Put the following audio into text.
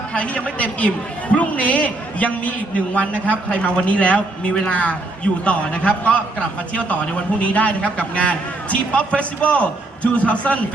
ใครที่ยังไม่เต็มอิ่ม พรุ่งนี้ยังมีอีกหนึ่งวันนะครับ ใครมาวันนี้แล้วมีเวลาอยู่ต่อนะครับ ก็กลับมาเที่ยวต่อในวันพรุ่งนี้ได้นะครับ กับงาน T-Pop Festival.